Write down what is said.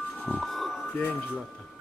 5 lat.